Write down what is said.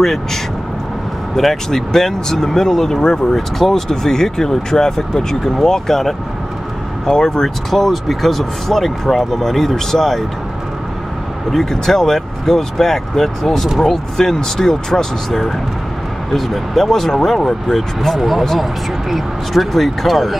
Bridge that actually bends in the middle of the river. It's closed to vehicular traffic, but you can walk on it. However, it's closed because of a flooding problem on either side. But you can tell that goes back. Those are old thin steel trusses there, isn't it? That wasn't a railroad bridge before, was it? No, strictly cars.